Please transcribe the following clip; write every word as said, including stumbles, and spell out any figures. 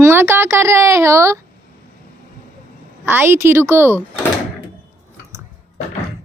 हुआ का कर रहे हो? आई थी, रुको।